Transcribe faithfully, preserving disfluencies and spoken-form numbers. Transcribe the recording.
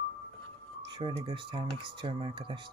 Şöyle göstermek istiyorum arkadaşlar.